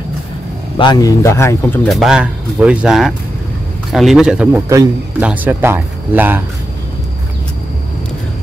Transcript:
3000 đời 2003 với giá đang niêm yết hệ thống của kênh Đà Xe Tải là.